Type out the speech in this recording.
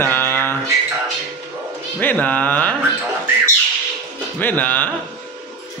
Mena, Mena.